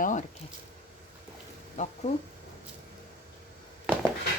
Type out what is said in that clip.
이렇게 넣고.